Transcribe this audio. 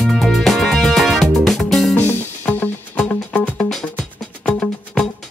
(no speech)